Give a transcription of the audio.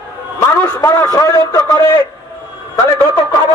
মানুষ মারার ষড়যন্ত্র করে, তাহলে গত।